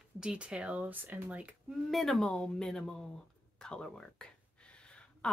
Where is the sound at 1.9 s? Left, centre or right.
Centre.